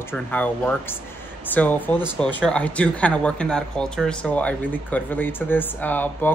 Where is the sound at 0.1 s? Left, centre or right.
Centre.